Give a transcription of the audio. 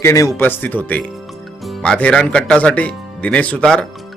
केणे उपस्थित होते. माथेरान कट्टासाठी दिनेश सुतार.